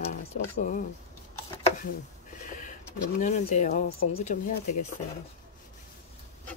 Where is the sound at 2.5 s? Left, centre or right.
Left.